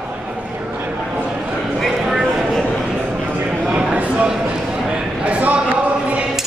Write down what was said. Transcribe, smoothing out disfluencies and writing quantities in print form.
I saw.